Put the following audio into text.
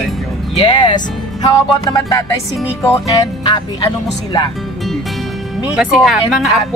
Yes. How about naman, tatay, si Miko and Abby? Ano mo sila? Miko and Kasi mga Abby.